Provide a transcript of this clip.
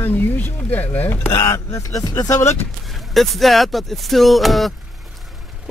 Unusual, Detlef. Let's have a look. It's dead, but it's still.